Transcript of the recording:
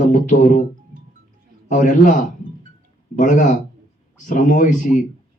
ಮುತ್ತವರು ಅವರೆಲ್ಲ ಬಳಗ ಶ್ರಮವಹಿಸಿ.